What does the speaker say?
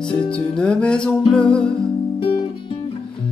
C'est une maison bleue.